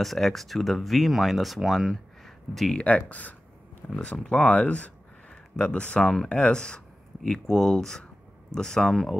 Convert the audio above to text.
X to the v minus 1 dx. And this implies that the sum S equals the sum.